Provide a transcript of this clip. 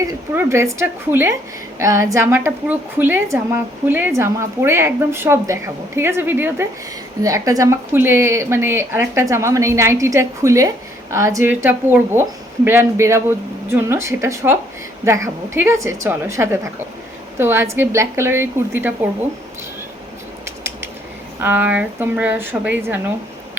পুরো ড্রেসটা খুলে, জামাটা পুরো খুলে, জামা খুলে জামা পরে একদম সব দেখাবো, ঠিক আছে? ভিডিওতে একটা জামা খুলে, মানে আর একটা জামা, মানে এই নাইটিটা খুলে যেটা পরবো বেরাবোর জন্য সেটা সব দেখাবো, ঠিক আছে? চলো সাথে থাকো। তো আজকে ব্ল্যাক কালারের কুর্তিটা পরবো, আর তোমরা সবাই জানো।